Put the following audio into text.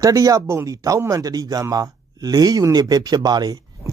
တတိယပုံဒီထောင့်မှန်တြိဂံမှာ4 unit ပဲဖြစ်ပါတယ်။